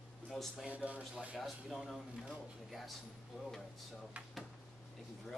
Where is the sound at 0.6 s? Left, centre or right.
Centre.